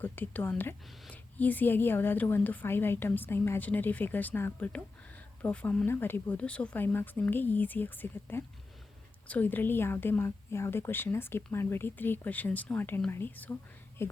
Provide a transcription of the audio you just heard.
ಗೊತ್ತಿತ್ತು ಅಂದರೆ ಈಸಿಯಾಗಿ ಯಾವುದಾದ್ರೂ ಒಂದು ಫೈವ್ ಐಟಮ್ಸ್ನ, ಇಮ್ಯಾಜಿನರಿ ಫಿಗರ್ಸ್ನ ಹಾಕ್ಬಿಟ್ಟು ಪ್ರೊಫಾರ್ಮನ್ನ ಬರಿಬೋದು. ಸೊ 5 ಮಾರ್ಕ್ಸ್ ನಿಮಗೆ ಈಸಿಯಾಗಿ ಸಿಗುತ್ತೆ. ಸೊ ಇದರಲ್ಲಿ ಯಾವುದೇ ಕ್ವೆಶನ್ನ ಸ್ಕಿಪ್ ಮಾಡಬೇಡಿ, ತ್ರೀ ಕ್ವೆಶನ್ಸ್ನು ಅಟೆಂಡ್ ಮಾಡಿ. ಸೊ.